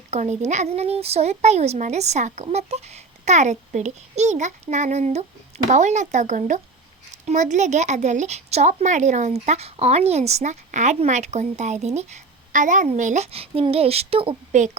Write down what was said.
ಇಟ್ಕೊಂಡಿದ್ದೀನಿ. ಅದನ್ನು ನೀವು ಸ್ವಲ್ಪ ಯೂಸ್ ಮಾಡಿದ್ರೆ ಸಾಕು. ಮತ್ತು ಖಾರದ ಪುಡಿ. ಈಗ ನಾನೊಂದು ಬೌಲ್ನ ತಗೊಂಡು ಮೊದಲಿಗೆ ಅದರಲ್ಲಿ ಚಾಪ್ ಮಾಡಿರೋವಂಥ ಆನಿಯನ್ಸ್ನ ಆ್ಯಡ್ ಮಾಡ್ಕೊತಾ ಇದ್ದೀನಿ. ಅದಾದಮೇಲೆ ನಿಮಗೆ ಎಷ್ಟು ಉಪ್ಪು ಬೇಕು.